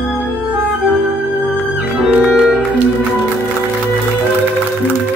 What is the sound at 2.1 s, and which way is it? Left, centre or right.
Music, right.